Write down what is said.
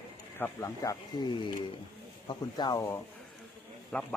ครับหลังจากที่ พระคุณเจ้า รับบ